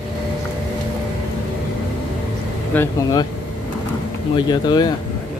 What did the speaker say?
Đây mọi người, 10 giờ tới.